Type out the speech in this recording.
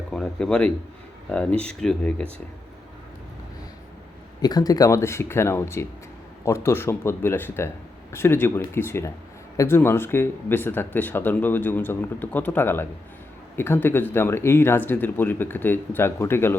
এখন একেবারেই নিষ্ক্রিয় হয়ে গেছে। এখান থেকে আমাদের শিক্ষা নেওয়া উচিত, অর্থ সম্পদ বিলাসিতা আসলে জীবনে কিছুই না। একজন মানুষকে বেঁচে থাকতে সাধারণভাবে জীবনযাপন করতে কত টাকা লাগে? এখান থেকে যদি আমরা এই রাজনীতির পরিপ্রেক্ষিতে যা ঘটে গেল।